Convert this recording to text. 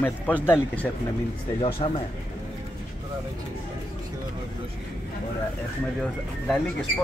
Πόσες νταλίκες έχουν μείνει, τις τελειώσαμε; Τώρα δεν ξέρω, σχεδόν ολοκληρώσει. Ωραία, έχουμε δύο νταλίκες.